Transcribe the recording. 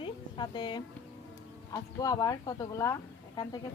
সাথে আজকেও আবার কতগুলা এখান থেকে।